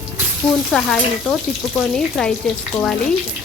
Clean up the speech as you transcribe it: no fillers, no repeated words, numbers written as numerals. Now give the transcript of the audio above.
Spoon సహాయంతో తిప్పుకొని fry చేసుకోవాలి.